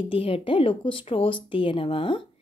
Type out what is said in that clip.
විදිහට ලොකු ස්ට්‍රෝස් තියෙනවා.